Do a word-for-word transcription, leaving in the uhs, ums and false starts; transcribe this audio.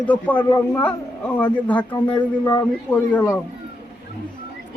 তো পারলাম না, আমাকে ধাক্কা মেরে দিল, আমি পড়ে গেলাম।